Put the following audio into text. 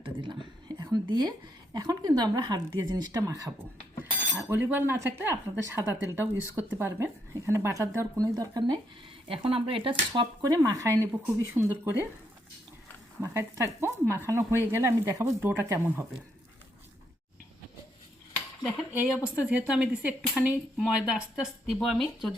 দিলাম। এখন দিয়ে এখন কিন্তু আমরা হাত দিয়ে জিনিসটা মাখাবো। আর অলিভ অয়েল না থাকলে আপনাদের সাদা তেলটাও ইউজ করতে পারবেন। এখানে বাটার দেওয়ার কোনোই দরকার নেই। এখন আমরা এটা সফট করে মাখায় নেব, খুবই সুন্দর করে মাখাইতে থাকবো। মাখানো হয়ে গেলে আমি দেখাবো ডোটা কেমন হবে। দেখেন এই অবস্থা, যেহেতু আমি দিছি একটুখানি ময়দা আস্তে আস্তে দিব আমি, যদি।